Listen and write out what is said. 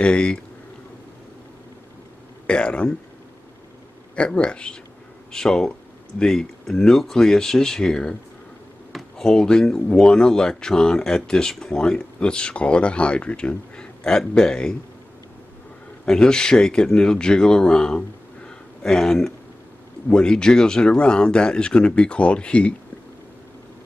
A atom at rest. So the nucleus is here, holding one electron at this point, let's call it a hydrogen, at bay, and he'll shake it and it'll jiggle around, and when he jiggles it around, that is going to be called heat.